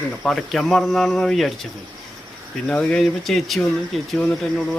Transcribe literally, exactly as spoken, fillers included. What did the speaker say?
അപ്പം അടയ്ക്കാൻ മറന്നാണെന്നാണ് വിചാരിച്ചത്. പിന്നെ അത് കഴിഞ്ഞപ്പോൾ ചേച്ചി വന്നു. ചേച്ചി വന്നിട്ട് എന്നോട്.